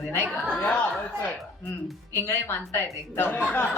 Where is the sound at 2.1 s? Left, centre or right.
Left.